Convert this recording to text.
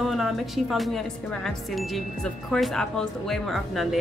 Going on, make sure you follow me on Instagram at I'm Staylee G, because of course I post way more often on there.